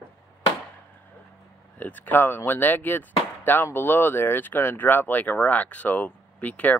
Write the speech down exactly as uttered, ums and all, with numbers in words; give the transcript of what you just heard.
It's coming. When that gets down below there, it's gonna drop like a rock, so be careful.